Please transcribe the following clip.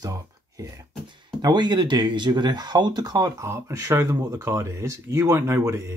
Stop here. Now what you're going to do is you're going to hold the card up and show them what the card is. You won't know what it